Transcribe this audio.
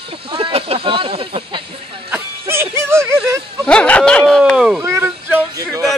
All right, the bottom is catching fire. Look at this! Whoa. Look at his jumpsuit. That